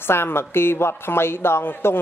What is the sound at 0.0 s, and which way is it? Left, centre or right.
A woman's voice, left.